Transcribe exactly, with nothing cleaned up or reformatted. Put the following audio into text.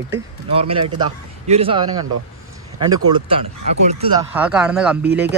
നോർമലായിട്ട് ഇതാ ഈ ഒരു സാധനം കണ്ടോ, രണ്ട് കൊളുത്താണ്. ആ കൊളുത്ത് ഇതാ ആ കാണുന്ന കമ്പിയിലേക്ക്.